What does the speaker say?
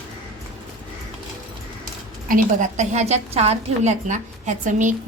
आणि बघा आता ह्या ज्या 4 ठेवल्यात ना, ह्याचं मी एक